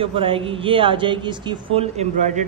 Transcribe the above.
ऊपर आएगी। ये आ जाएगी इसकी फुल एम्ब्रॉयडर्ड।